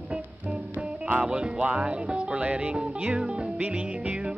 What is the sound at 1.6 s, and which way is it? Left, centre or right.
Music, right.